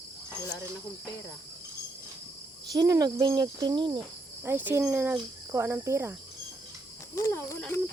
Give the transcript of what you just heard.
Wala rin akong pera. Sino nagbinyag kay Nini? Ay, sino nagkuha ng pera? Wala naman.